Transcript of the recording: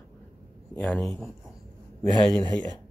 يعني بهذه الهيئة.